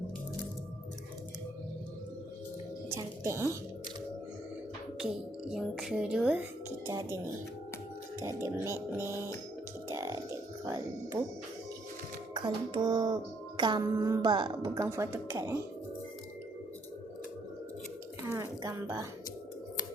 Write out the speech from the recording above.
Cantik eh. Okey, yang kedua kita ada ni. Kita ada magnet, kita ada call book. Call book gambar, bukan photocard eh. Ha, gambar.